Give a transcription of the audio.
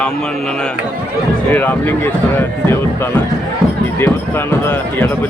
ರಾಮಣ್ಣನ ಶ್ರೀ ರಾಮಲಿಂಗೇಶ್ವರ ದೇವಸ್ಥಾನ. ಈ ದೇವಸ್ಥಾನದ ಎಡಬದಿ.